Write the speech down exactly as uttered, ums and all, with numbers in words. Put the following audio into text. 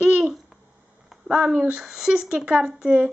I mam już wszystkie karty.